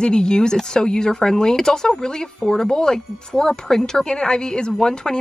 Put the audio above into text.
To use. It's so user-friendly. It's also really affordable, like for a printer. Canon Ivy is $129.